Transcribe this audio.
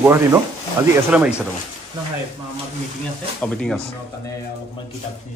গুৱাহাটী ন? আজি SLM আহিছে তোমাৰ? নহয়, আমাৰ মিটিং আছে। অঁ, মিটিং আছে। কাৰণে অলপমান কিতাপ।